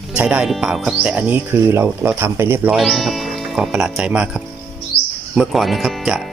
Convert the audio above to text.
ใช้ได้หรือเปล่าครับ แต่อันนี้คือเราทำไปเรียบร้อยแล้วนะครับ ก็ประหลาดใจมากครับ เมื่อก่อนนะครับจะ